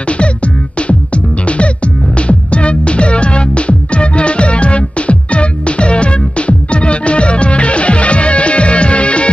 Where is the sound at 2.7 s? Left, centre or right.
Left.